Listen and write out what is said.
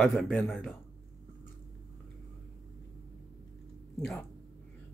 擺份邊喺度。啊。